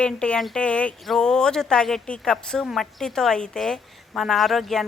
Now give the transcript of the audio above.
ఏంటి అంటే రోజు తాగే టీ కప్స్ మట్టితో అయితే మన ఆరోగ్యానికి.